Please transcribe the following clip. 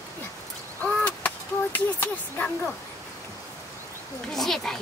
Oh, cheers, cheers, gam go.